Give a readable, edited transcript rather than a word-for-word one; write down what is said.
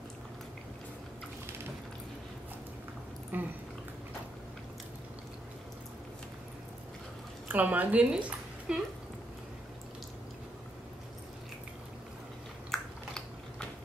Oh my goodness.